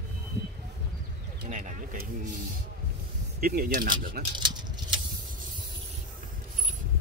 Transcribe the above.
Cái này là những cái ít nghệ nhân làm được lắm.